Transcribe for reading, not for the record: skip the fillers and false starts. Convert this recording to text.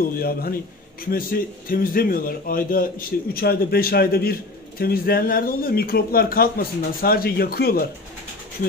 Oluyor abi. Hani kümesi temizlemiyorlar. Ayda işte 3 ayda 5 ayda bir temizleyenler de oluyor. Mikroplar kalkmasından sadece yakıyorlar.